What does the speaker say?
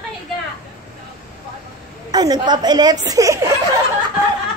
Ay, nagpapa-elepsy.